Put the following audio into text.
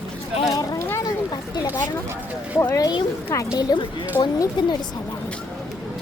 ഇറങ്ങാനൊന്നും പറ്റില്ല, കാരണം പുഴയും കടലും ഒന്നിക്കുന്ന ഒരു സ്ഥലമാണ്.